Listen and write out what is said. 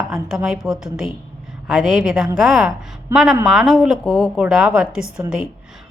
అంతమైపోతుంది. అదేవిధంగా మన మానవులకు కూడా వర్తిస్తుంది.